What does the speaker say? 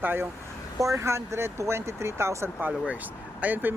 Tayong 423,000 followers. Ayan po yung